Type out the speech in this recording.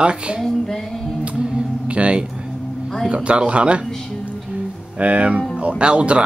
Okay, you've got Daryl Hannah, or Eldra.